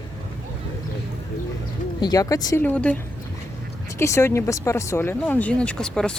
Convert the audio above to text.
Як оці люди. Тільки сьогодні без парасолі. Ну, он жіночка з парасолі.